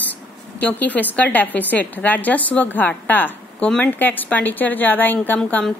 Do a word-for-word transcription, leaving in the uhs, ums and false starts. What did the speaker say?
क्योंकि fiscal deficit, राजस्व घाटा, गवर्नमेंट का एक्सपेंडिचर ज्यादा, इनकम कम।